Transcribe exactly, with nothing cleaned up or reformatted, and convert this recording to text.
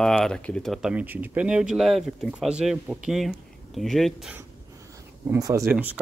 Aquele tratamentinho de pneu de leve que tem que fazer um pouquinho, tem jeito. Vamos fazer uns